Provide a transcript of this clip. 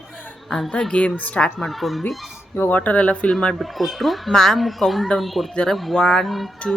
ಅಂತ game start ಮಾಡ್ಕೊಂಡ್ವಿ. ಇವಾಗ ವಾಟರೆಲ್ಲ ಫಿಲ್ ಮಾಡಿಬಿಟ್ಟು ಕೊಟ್ಟರು. Ma'am count down ಕೊಡ್ತಿದ್ದಾರೆ, 1 2.